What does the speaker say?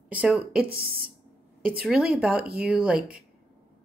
So it's really about you like